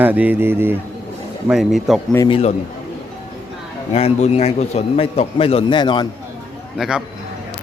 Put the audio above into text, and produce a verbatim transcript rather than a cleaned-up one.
ดีดีดี ไม่มีตกไม่มีหล่น งานบุญงานกุศลไม่ตกไม่หล่นแน่นอน นะครับ